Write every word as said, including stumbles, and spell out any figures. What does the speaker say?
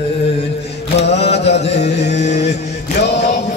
Mədədi. Ya.